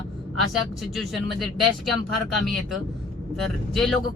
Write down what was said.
अशा सिच्युएशनमध्ये dash cam फार कामी येतं. तर जे लोक.